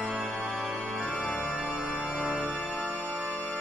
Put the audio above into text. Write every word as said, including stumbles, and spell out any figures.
(no speech)